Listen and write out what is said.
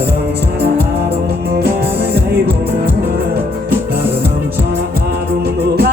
নাম ছাড়া আর অন্য গান গাইব না, তার নাম ছাড়া আর অন্য।